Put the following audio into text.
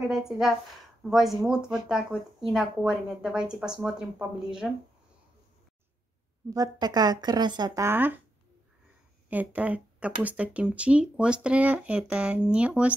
Когда тебя возьмут вот так вот и накормят. Давайте посмотрим поближе. Вот такая красота. Это капуста кимчи, острая, это не острая.